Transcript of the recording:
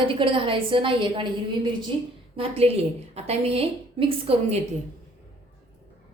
तिखट घालायचं नाही आहे, कारण हिरवी मिरची घातलेली आहे. आता मी हे मिक्स करून घेते.